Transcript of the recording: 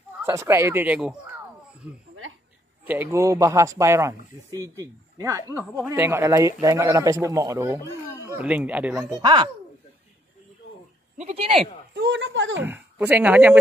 Subscribe YouTube cikgu. Cikgu Bahas Byron. Ni ha, tengok bawah ni. Tengok dalam Facebook mak tu. Link ada dalam tu. Ha. Ni kecil ni. Tu nampak tu. Pusing ah, jangan.